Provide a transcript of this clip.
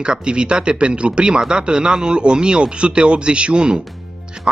Captivitate pentru prima dată în anul 1881.